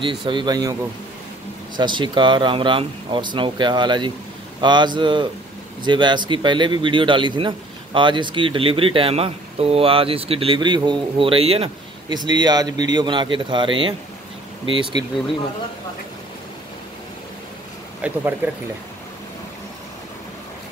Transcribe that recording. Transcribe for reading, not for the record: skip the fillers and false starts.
जी सभी भाइयों को सत श्री अकाल, राम राम। और सुनाओ क्या हाल है जी। आज जे भैंस की पहले भी वीडियो डाली थी ना, आज इसकी डिलीवरी टाइम है, तो आज इसकी डिलीवरी हो रही है ना, इसलिए आज वीडियो बना के दिखा रहे हैं भी इसकी डिलीवरी में। इत्थों फड़ के रखी ले।